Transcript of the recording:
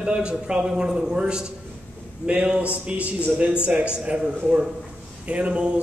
Bugs are probably one of the worst male species of insects ever, or animals.